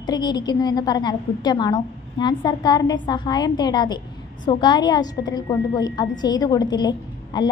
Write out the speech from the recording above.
കത്രികയിരിക്കുന്നു എന്ന് പറഞ്ഞാൽ കുറ്റമാണോ? ഞാൻ സർക്കാരിന്റെ സഹായം തേടാതെ സ്വകാര്യ ആശുപത്രിയിൽ കൊണ്ടുപോയി അത് ചെയ്തു കൊടുത്തില്ലേ?